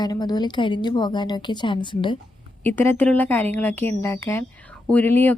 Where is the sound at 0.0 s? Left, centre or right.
Centre.